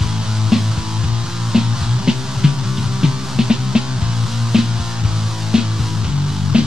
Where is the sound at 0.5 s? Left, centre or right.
Centre.